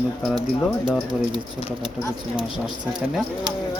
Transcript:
তারা দিল, দেওয়ার পরে যে ছোটোখাটো কিছু বাঁশ আসছে এখানে।